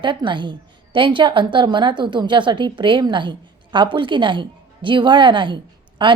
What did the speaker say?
नाही. त्यांच्या अंतर्मनातून तुमच्यासाठी प्रेम नाही, आपुलकी नाही, जिव्हाळा नाही. आणि.